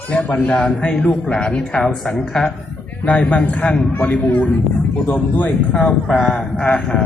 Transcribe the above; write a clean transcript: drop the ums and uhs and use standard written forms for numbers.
และบันดาลให้ลูกหลานชาวสังฆะ ได้มั่งคั่งบริบูรณ์ อุดมด้วยข้าวปลาอาหาร